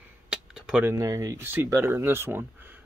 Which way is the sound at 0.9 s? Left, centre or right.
Right.